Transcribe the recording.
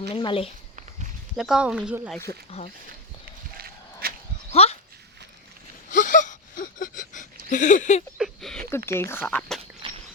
เมนต์มาเลย แล้วก็มีชุดหลายชุดครับ ฮะ ก็เกงขาด